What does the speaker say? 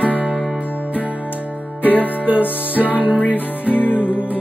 If the sun refuses.